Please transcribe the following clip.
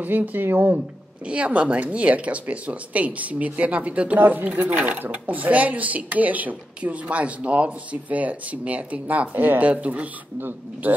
XXI. E é uma mania que as pessoas têm de se meter na vida do outro. Na vida do outro. Os velhos se queixam que os mais novos se metem na vida dos